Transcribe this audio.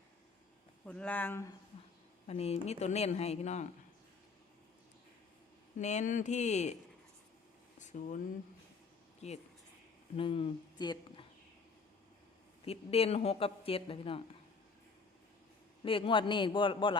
บนล่าง วันนี้มีตัวเน้นให้พี่น้อง เน้นที่ 07 17 ติดเด่น6กับ7เลยพี่น้อง เลขงวดนี้บ่หลาย